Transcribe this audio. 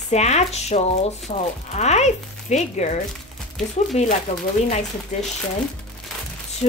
Satchel. So I figured this would be like a really nice addition to